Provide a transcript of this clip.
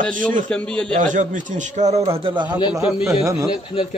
اليوم الكمية اللي راه جاب 200 شكاره وراه دار لها. إحنا الكمية.